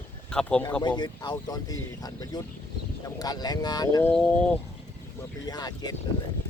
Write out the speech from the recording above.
ครับผมครับผม มายึดเอาตอนที่ท่านประยุทธ์จำกัดแรงงาน โอ้ นะเมื่อปี57นั่นแหละ